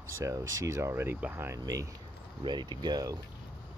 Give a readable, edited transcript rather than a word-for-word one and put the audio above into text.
So she's already behind me, ready to go.